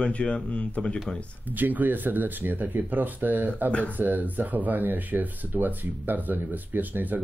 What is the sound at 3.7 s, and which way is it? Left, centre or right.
Speech, left.